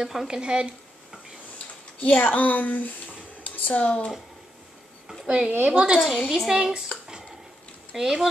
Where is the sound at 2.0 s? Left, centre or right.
Left.